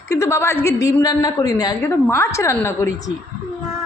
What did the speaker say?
কিন্তু বাবা আজকে ডিম রান্না করিনি, আজকে তো মাছ রান্না করেছি। না।